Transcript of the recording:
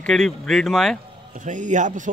ڪهڙي بريڊ مان آهي؟ سائين اها به.